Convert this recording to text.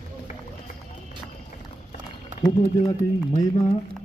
उपविजेता टीम महिमा।